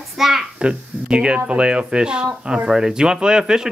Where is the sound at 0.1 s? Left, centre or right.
Centre.